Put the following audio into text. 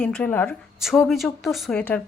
সিন্ড্রেলার ছবিযুক্ত sweater.